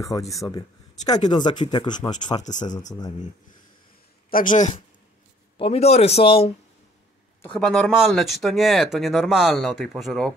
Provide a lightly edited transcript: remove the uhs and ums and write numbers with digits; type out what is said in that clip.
Wychodzi sobie. Ciekawe, kiedy on zakwitnie, jak już masz czwarty sezon co najmniej. Także pomidory są. To chyba normalne, czy to nie? To nienormalne o tej porze roku.